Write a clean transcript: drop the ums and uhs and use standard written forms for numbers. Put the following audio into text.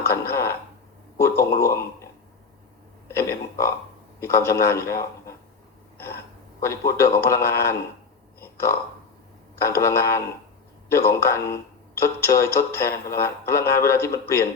ขันธ์ห้าพูดองค์รวม MM ก็มีความชำนาญอยู่แล้วนะ ก็ที่พูดเรื่องของพลังงาน ก็ การพลังงาน เรื่องของการชดเชยทดแทนพลังงานเวลาที่มันเปลี่ยน